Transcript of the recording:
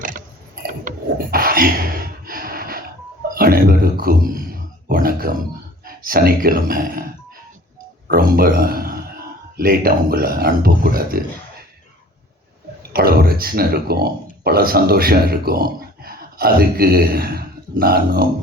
அனைவருக்கும் வணக்கம். சனிக்கிழமை ரொம்ப லேட்டாக உங்களை அனுப்பக்கூடாது. பல பிரச்சனை இருக்கும், பல சந்தோஷம் இருக்கும். அதுக்கு நான்.